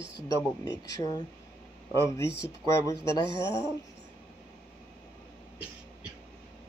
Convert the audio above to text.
Just to double make sure of the subscribers that I have.